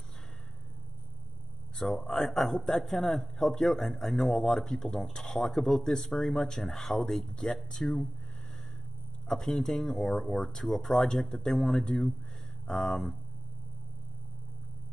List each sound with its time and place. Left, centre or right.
1.8 s speech: centre
9.3 s speech: centre